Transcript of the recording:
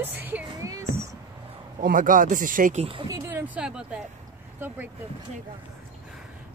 Serious? Oh my god, this is shaking. Okay, dude, I'm sorry about that. Don't break the playground.